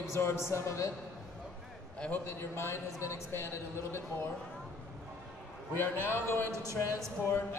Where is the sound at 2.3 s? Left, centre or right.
Left.